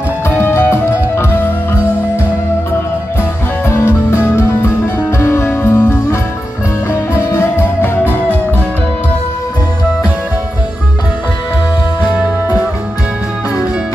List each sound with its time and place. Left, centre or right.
0.4 s music: left
3.6 s music: left
6.9 s music: left